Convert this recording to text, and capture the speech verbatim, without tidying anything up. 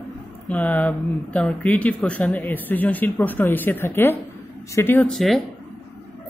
তার creative question, সৃজনশীল প্রশ্ন এসে থাকে, সেটি হচ্ছে।